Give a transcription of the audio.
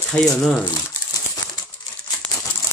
타이어는.